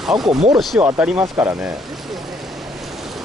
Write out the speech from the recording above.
あこもろ潮当たりますからね。ですよね。